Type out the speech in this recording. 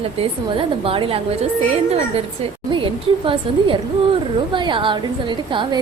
பேசும்போது அந்த பாடி லாங்குவேஜும் சேர்ந்து வந்துருச்சு. என்ட்ரி பாஸ் வந்து 200 ரூபாயா அப்படின்னு சொல்லிட்டு காவேரி.